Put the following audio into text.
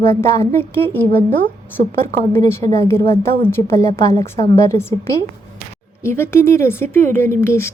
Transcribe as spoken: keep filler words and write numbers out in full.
ಅನ್ನಕ್ಕೆ ಈ ಒಂದು ಸೂಪರ್ ಕಾಂಬಿನೇಷನ್ ಆಗಿರುವಂಥ ಹುಂಚಿ ಪಲ್ಯ ಪಾಲಕ್ ಸಾಂಬಾರ್ ರೆಸಿಪಿ. ಇವತ್ತಿನ ಈ ರೆಸಿಪಿ ವಿಡಿಯೋ ನಿಮಗೆ ಇಷ್ಟ.